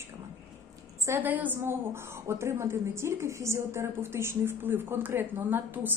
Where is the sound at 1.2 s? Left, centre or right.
Right.